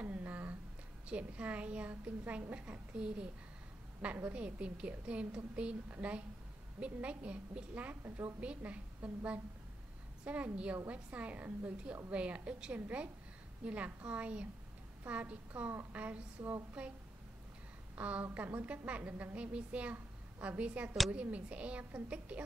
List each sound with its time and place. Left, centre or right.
0.0 s a sound: right
1.0 s a woman's voice: right
2.9 s a woman's voice: centre; by 8.3 s right
8.4 s a woman's voice: right
16.8 s speech: centre
17.9 s a woman's voice: right